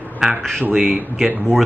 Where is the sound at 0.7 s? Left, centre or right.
Right.